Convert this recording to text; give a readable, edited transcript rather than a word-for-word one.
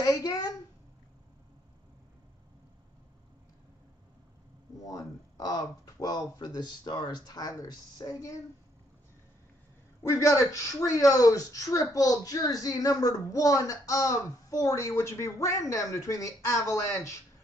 Seguin. 1 of 12 for the Stars, Tyler Seguin. We've got a Trios triple jersey numbered 1 of 40, which would be random between the Avalanche,